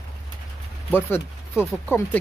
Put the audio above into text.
But for come